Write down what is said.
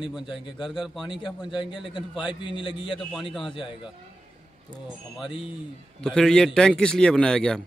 पहुंचाएंगे, घर घर पानी क्या पहुंचाएंगे, लेकिन पाइप ही नहीं लगी है तो पानी कहाँ से आएगा? तो हमारी तो फिर ये टैंक किस लिए बनाया गया?